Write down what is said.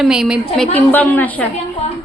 May timbang na siya.